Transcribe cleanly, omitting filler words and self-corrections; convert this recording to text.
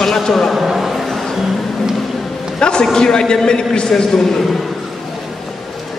Supernatural. That's a key right there many Christians don't know.